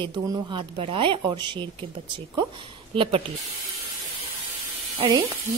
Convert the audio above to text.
दोनों हाथ बढ़ाए और शेर के बच्चे को लपट लिया। अरे।